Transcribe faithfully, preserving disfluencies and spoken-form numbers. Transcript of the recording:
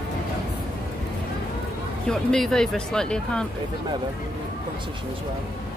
You want to move over slightly? I can't. It doesn't matter, politician as well.